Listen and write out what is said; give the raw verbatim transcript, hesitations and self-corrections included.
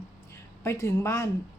ไปถึงบ้าน